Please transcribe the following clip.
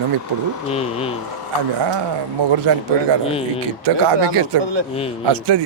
ఇప్పుడు ఆమె మొగుడు చనిపోయాడు కదా, ఈ కిత్తకు ఆమెకే ఇస్తాడు వస్తుంది.